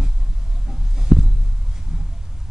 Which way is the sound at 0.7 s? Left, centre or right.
Centre.